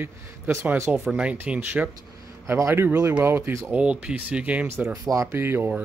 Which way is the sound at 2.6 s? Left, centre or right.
Right.